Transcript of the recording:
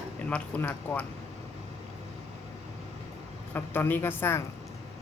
เป็นวัดคุณากร ครับตอนนี้ก็สร้าง